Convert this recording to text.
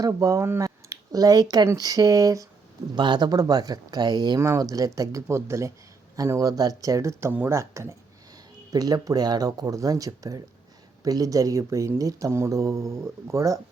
బాగున్నా. Like and share. బాధపడబాకక్క, ఏమవదులే, తగ్గిపోద్దులే అని ఓదార్చాడు తమ్ముడు అక్కని. పెళ్ళప్పుడు ఏడవకూడదు అని చెప్పాడు. పెళ్ళి జరిగిపోయింది. తమ్ముడు కూడా.